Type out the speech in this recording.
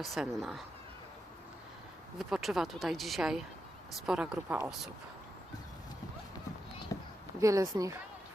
Wiosenna. Wypoczywa tutaj dzisiaj spora grupa osób. Wiele z nich